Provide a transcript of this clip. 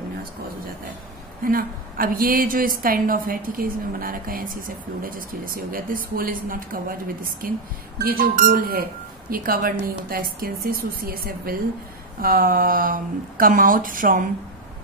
Cause हो जाता है ना। अब ये जो इस काइंड ऑफ है, ठीक है, इसमें बना रखा है CSF fluid है जिसकी वजह से हो गया। This hole is not covered with skin, ये जो होल है ये कवर्ड नहीं होता है स्किन से, so CSF will come out from।